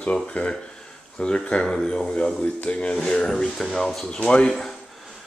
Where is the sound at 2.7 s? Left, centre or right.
Left; by 4.0 s centre.